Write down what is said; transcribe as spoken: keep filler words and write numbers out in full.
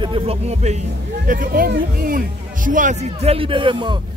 Devlopman peyi. E ke on gwoup moun chwazi delibereman.